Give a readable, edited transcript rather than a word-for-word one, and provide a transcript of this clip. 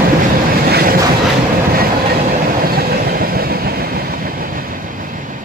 (no speech)